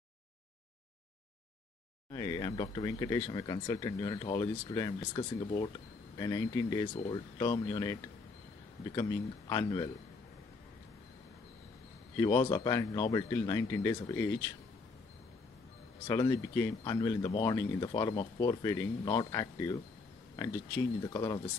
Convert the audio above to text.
Hi, I'm Dr. Venkatesh. I'm a consultant neonatologist. Today I'm discussing about a 19 days old term neonate becoming unwell. He was apparently normal till 19 days of age. Suddenly became unwell in the morning in the form of poor feeding, not active, and the change in the color of the